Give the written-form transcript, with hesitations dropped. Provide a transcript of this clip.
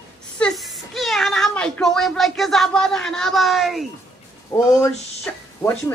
Sis scan a microwave like it's a banana, boy. Oh, shit. Watch me.